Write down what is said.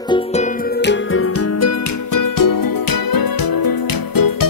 (no speech)